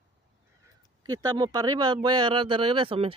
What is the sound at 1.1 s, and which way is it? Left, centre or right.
Speech, centre.